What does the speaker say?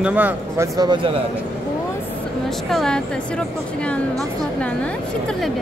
Nima vazifa bajaradi? Bu shokolad, siropga o'xshagan mahsulotlarni filtrlab.